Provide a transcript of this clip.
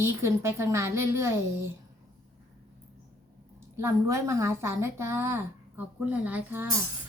ดีขึ้นไปข้างหน้าเรื่อยๆ ร่ำรวยมหาศาลนะจ้า ขอบคุณหลายๆ ค่ะ